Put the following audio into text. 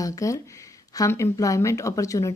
कर हम employment opportunity.